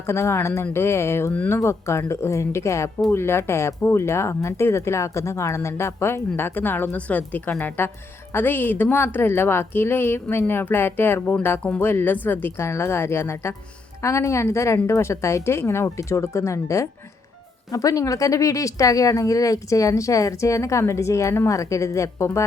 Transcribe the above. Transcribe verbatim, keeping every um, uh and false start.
ആക്കുന്ന കാണുന്നുണ്ട്. ഒന്നും വെക്കാണ്ട്, എന്റെ ക്യാപ്പും ഇല്ല ടാപ്പും ഇല്ല, അങ്ങനത്തെ വിധത്തിലാക്കുന്ന കാണുന്നുണ്ട്. അപ്പോൾ ഉണ്ടാക്കുന്ന ആളൊന്ന് ശ്രദ്ധിക്കണം കേട്ടോ. അത് ഇത് മാത്രമല്ല, ബാക്കിയിലെ ഈ പിന്നെ ഫ്ലാറ്റ് എയർബോ ഉണ്ടാക്കുമ്പോൾ എല്ലാം ശ്രദ്ധിക്കാനുള്ള കാര്യമാണ് കേട്ടോ. അങ്ങനെ ഞാനിത് രണ്ട് വശത്തായിട്ട് ഇങ്ങനെ ഒട്ടിച്ചു കൊടുക്കുന്നുണ്ട്. അപ്പോൾ നിങ്ങൾക്ക് എന്റെ വീഡിയോ ഇഷ്ടമാകുകയാണെങ്കിൽ ലൈക്ക് ചെയ്യാനും ഷെയർ ചെയ്യാനും കമൻറ്റ് ചെയ്യാനും മറക്കരുത്. എപ്പം.